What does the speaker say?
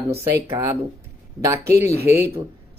No secado, daquele jeito.